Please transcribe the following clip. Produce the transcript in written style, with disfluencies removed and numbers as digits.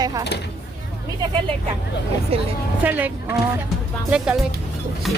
คะ มีแต่เส้นเล็กจ้ะ เส้นเล็ก เส้นเล็ก อ๋อ เล็กกับเล็ก